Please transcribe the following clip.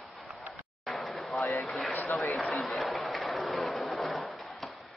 Oh ja, ik snap ik niet.